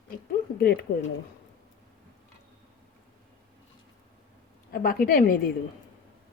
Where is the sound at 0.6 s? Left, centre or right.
Left.